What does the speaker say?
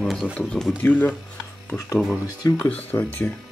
У нас тут забудівля, поштова листівка, кстати.